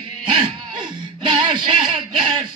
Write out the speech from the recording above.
দেশে।